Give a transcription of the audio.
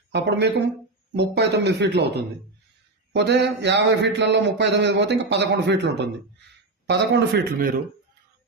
అప్పుడు మీకు 39 ఫీట్లు అవుతుంది. పోతే 50 ఫీట్లలో 39 పోతే ఇంకా 11 ఫీట్లు ఉంటుంది. 11 ఫీట్లు మీరు.